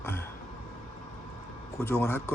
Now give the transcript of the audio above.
고정을 할.